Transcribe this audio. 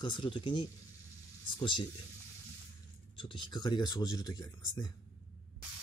過するときに少しちょっと引っかかりが生じるときがありますね。